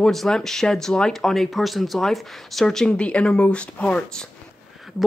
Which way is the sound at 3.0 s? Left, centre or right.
Left.